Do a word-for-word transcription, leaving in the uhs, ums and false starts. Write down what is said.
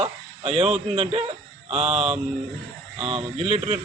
ఏమవుతుందంటే ఇల్లిటరేట్.